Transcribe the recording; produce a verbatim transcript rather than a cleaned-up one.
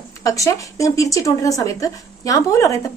പക്ഷെ നിങ്ങൾ തിരിച്ചിട്ടുകൊണ്ടിരുന്ന സമയത്ത് ഞാൻ പോലും അറിയാത്ത.